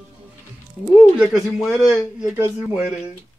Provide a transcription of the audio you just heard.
Ya casi muere, ya casi muere.